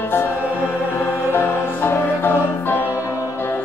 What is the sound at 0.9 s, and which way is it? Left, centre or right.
Music, left.